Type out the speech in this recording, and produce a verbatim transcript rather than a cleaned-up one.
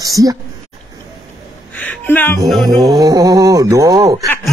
Sia. Non, non, non. Non, non.